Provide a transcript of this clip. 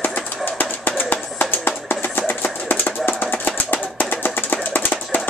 Sparky play, somewhere on the east side of Philly ride. I hope you got a big job.